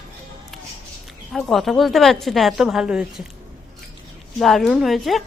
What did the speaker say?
আর কথা বলতে পারছি না, এত ভালো হয়েছে, দারুণ হয়েছে।